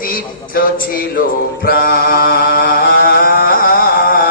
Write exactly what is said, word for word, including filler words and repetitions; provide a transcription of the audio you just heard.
দীপ্ত ছিল প্রাণ।